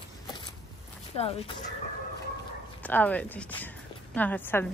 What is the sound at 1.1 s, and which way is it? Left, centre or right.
Speech, centre.